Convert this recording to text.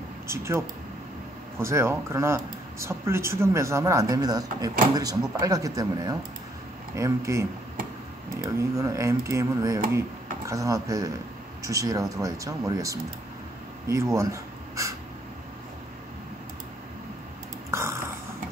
지켜보세요. 그러나 섣불리 추격 매수하면 안 됩니다. 봉들이 전부 빨갛기 때문에요. M게임, 여기 이거는 M게임은 왜 여기 가상화폐 주식이라고 들어와 있죠? 모르겠습니다. 이루원.